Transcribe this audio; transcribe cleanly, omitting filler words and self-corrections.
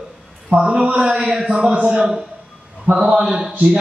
11,000 സംവത്സരം ഭഗവാൻ.